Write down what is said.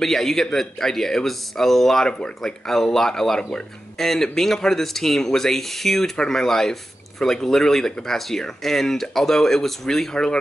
But yeah, you get the idea. It was a lot of work, like a lot of work. And being a part of this team was a huge part of my life for like literally like the past year. And although it was really hard a lot